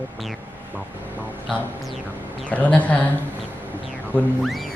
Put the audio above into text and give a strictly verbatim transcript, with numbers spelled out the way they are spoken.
เอา ขอโทษนะคะ คุณ